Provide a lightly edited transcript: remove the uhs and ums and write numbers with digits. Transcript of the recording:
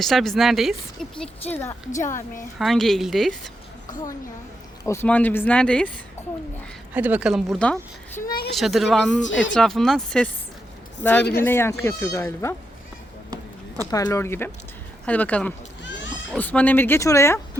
Arkadaşlar, biz neredeyiz? İplikçi Camii. Hangi ildeyiz? Konya. Osmancı, biz neredeyiz? Konya. Hadi bakalım buradan. Şimdi Şadırvanın etrafından sesler birbirine yankı yapıyor galiba. Hoparlör gibi. Hadi bakalım. Osman Emir, geç oraya.